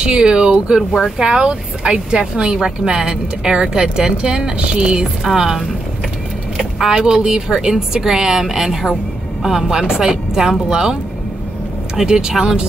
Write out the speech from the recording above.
To good workouts, I definitely recommend Erica Denton. She's, I will leave her Instagram and her website down below. I did challenges.